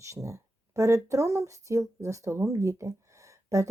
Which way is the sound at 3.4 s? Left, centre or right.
Right.